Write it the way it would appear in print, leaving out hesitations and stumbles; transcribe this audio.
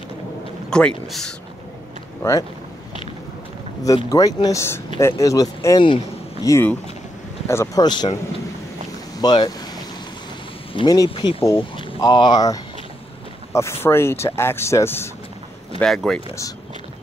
Greatness, right? The greatness that is within you as a person, but many people are afraid to access that greatness.